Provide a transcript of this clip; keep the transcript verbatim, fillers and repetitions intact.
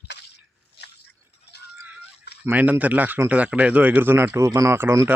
Mind అంతా రిలాక్స్గా ఉంటుంది. అక్కడ ఏదో ఎగురుతున్నట్టు మనం అక్కడ ఉంటే.